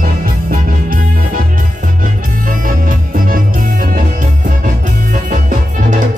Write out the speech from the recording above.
(no speech)